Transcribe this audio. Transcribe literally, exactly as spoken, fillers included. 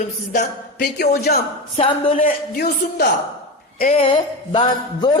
Sizden. Peki hocam, sen böyle diyorsun da e ben Word.